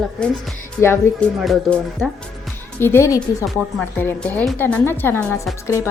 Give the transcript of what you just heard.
Friends, ಯಾವ ರೀತಿ ಮಾಡೋದು ಅಂತ. ಇದೇ ರೀತಿ ಸಪೋರ್ಟ್ ಮಾಡ್ತಾರೆ ಅಂತ ಹೇಳ್ತಾ ನನ್ನ ಚಾನಲ್ನ ಸಬ್ಸ್ಕ್ರೈಬ್.